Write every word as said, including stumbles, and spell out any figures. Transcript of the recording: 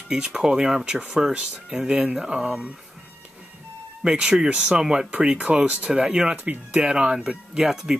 each pole of the armature first, and then um, make sure you're somewhat pretty close to that. You don't have to be dead on, but you have to be